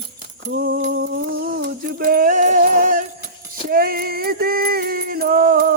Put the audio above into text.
খুঁজবে সেই দিন।